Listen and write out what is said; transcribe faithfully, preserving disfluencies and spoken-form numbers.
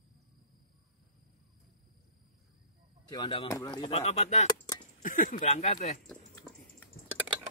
Si Wanda mah opat-opat dah. Berangkat teh.